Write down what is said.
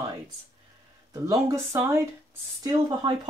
The longer side, still the